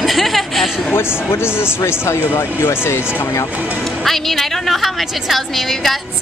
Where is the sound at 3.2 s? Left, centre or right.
Left.